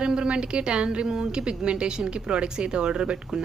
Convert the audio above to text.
ఇంప్రూవ్మెంట్కి, tan రిమూవింగ్కి, పిగ్మెంటేషన్కి products అయితే order పెట్టుకున్నాను.